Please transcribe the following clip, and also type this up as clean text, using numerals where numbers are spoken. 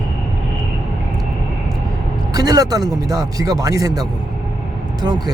큰일 났다는 겁니다. 비가 많이 샌다고 트렁크에.